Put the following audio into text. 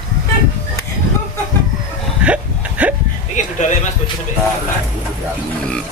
Iki budale Mas bojo sampe.